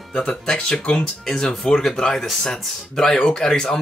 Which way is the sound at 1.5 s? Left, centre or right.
Centre.